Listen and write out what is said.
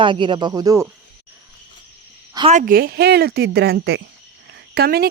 ಆಗಿರಬಹುದು. ಹಾಗೆ ಹೇಳುತ್ತಿದ್ರಂತೆ.